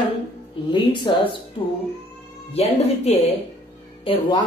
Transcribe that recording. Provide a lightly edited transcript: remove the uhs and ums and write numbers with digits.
Leads us to end with a wrong.